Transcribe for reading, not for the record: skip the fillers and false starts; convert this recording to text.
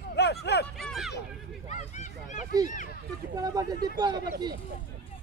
Lâche, lâche. Baki, tu perds la balle dès le départ, Baki.